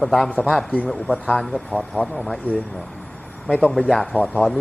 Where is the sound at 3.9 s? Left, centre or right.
Centre.